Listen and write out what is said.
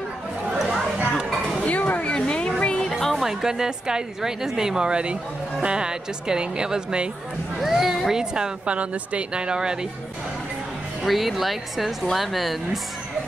You wrote your name, Reed? Oh my goodness, guys, he's writing his name already. Just kidding, it was me. Reed's having fun on this date night already. Reed likes his lemons.